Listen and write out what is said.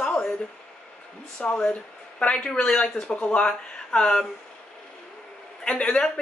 Solid. Solid. But I do really like this book a lot. And that